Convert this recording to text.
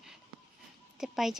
Tej pais.